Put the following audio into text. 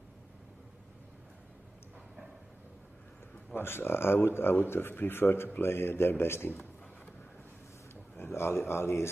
I would have preferred to play their best team. And Ahly.